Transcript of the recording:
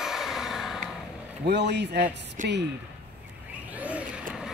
Wheelies at speed.